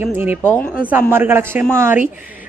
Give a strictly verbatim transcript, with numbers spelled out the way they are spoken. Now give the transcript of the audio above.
ഇനിയിപ്പോൾ summer collection മാറി.